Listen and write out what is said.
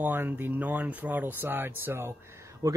On the non-throttle side, so we're